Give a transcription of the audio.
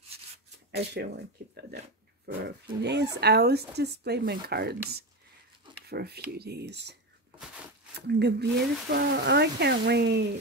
Actually, I want to keep that out for a few days. I always display my cards for a few days. Beautiful. Oh, I can't wait.